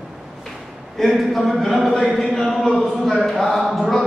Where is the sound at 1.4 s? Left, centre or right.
Centre.